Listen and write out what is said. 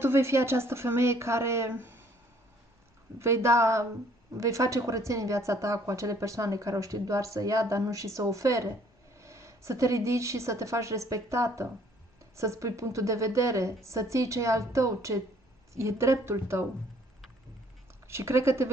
Tu vei fi această femeie care vei face curățenie în viața ta cu acele persoane care au știut doar să ia, dar nu și să ofere. Să te ridici și să te faci respectată, să-ți pui punctul de vedere, să-ți iei ce e al tău, ce e dreptul tău. Și cred că te